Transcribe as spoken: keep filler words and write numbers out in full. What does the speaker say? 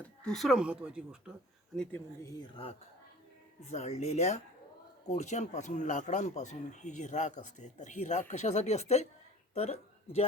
दुसरं महत्त्वाची गोष्ट आणि ते म्हणजे ही राख. जाळलेल्या कोळशांपासून, लाकडांपासून ही जी राख असते, तर ही राख कशासाठी असते? तर ज्या.